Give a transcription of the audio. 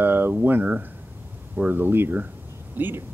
Winner, or the leader. Leader.